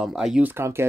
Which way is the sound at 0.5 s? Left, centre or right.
Right.